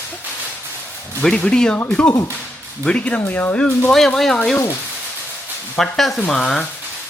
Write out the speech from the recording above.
வெடி வெடியா? ஐயோ வெடிக்கிறாங்கய்யா. ஐயோ இங்கே வாயா வாயா. ஐயோ பட்டாசுமா.